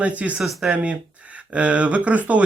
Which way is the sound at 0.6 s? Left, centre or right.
Right.